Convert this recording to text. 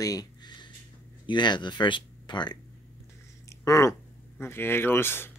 You have the first part. Oh, okay, goes.